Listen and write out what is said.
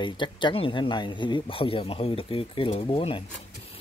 Chắc chắn như thế này thì biết bao giờ mà hư được cái lưỡi búa này.